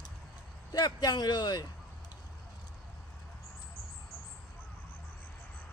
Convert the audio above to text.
แซ่บจังเลย